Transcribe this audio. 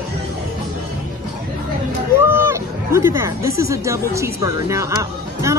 What? Look at that. This is a double cheeseburger. Now, not